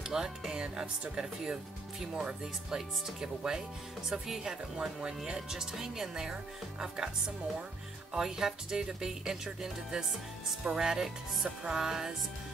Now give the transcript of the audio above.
Luck, and I've still got a few more of these plates to give away. So if you haven't won one yet, just hang in there. I've got some more. All you have to do to be entered into this sporadic surprise